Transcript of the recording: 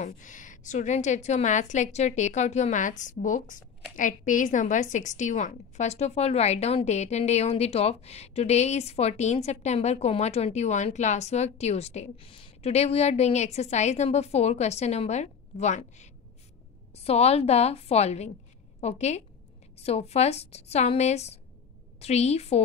Students, it's your maths lecture. Take out your maths books at page number 61. First of all, write down date and day on the top. Today is 14 September, 21, classwork Tuesday. Today we are doing exercise number 4, question number 1. Solve the following. Okay, so first sum is 3, 4.